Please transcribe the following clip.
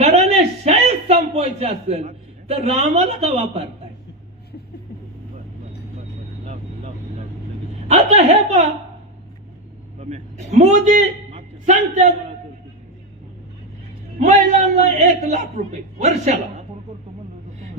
घराणेशाही संपवायची असेल तर रामाला का वापरताय? आता हे पहा, मोदी सांगतात महिलांना 1 लाख रुपये वर्षाला.